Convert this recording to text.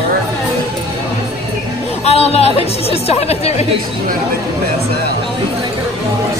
I don't know. I think she's just trying to do it. She's trying to make you pass out.